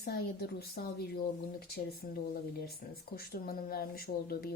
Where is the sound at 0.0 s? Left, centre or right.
Left.